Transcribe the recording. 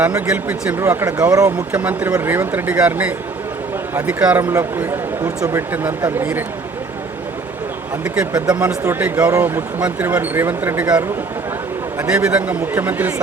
నన్ను గెలిపించిండ్రు. అక్కడ గౌరవ ముఖ్యమంత్రి వారు రేవంత్ రెడ్డి గారిని అధికారంలోకి కూర్చోబెట్టిందంతా మీరే. అందుకే పెద్ద మనసుతోటి గౌరవ ముఖ్యమంత్రి వారు రేవంత్ రెడ్డి గారు, అదేవిధంగా ముఖ్యమంత్రి.